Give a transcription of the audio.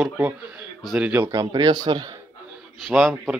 Зарядил компрессор, шланг.